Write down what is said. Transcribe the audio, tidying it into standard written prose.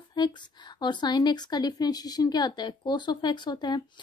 X, और sine x का differentiation क्या होता है, cos of x होता है।